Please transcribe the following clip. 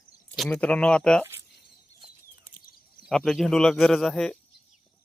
तर मित्रांनो, आता आपल्या झेंडूला गरज आहे.